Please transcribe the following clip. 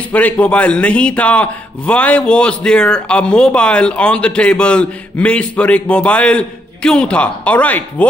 पर एक मोबाइल नहीं था। Why was there a mobile on the table? मेज पर एक मोबाइल क्यों था? Alright.